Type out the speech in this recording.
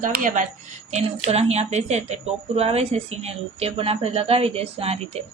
લગાવ્યા બાદ તેની ઉપર અહીં આપણે છે તે ટોપરું આવે છે સીણેલું, તે પણ આપણે લગાવી દઈશું આ રીતે.